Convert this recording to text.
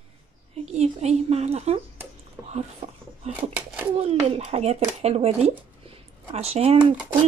هجيب اي معلقة وهرفع وهاخد كل الحاجات الحلوة دي عشان كل.